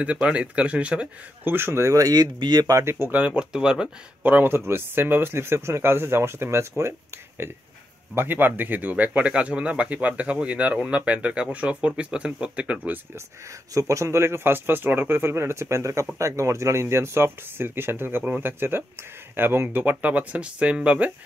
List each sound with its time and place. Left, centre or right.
0.0 s speech: centre
1.4 s speech: right
2.8 s speech: right
3.1 s speech: right
3.5 s speech: centre
4.2 s speech: right
13.7 s speech: right; by 21.1 s centre